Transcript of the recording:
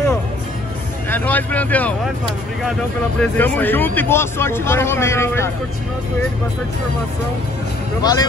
É nóis, Brandão. Nóis, mano. Obrigadão pela presença aí. Tamo junto e boa sorte lá no Romeiro, hein, cara. Continua com ele, bastante informação. Valeu.